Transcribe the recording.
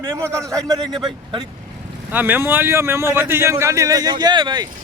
Memo તારો સાઈડમાં રહીને ભાઈ ઘડીક. હા, મેમો આલ્યો, મેમો પતી જાય ને ગાડી લઈ જઈએ ભાઈ.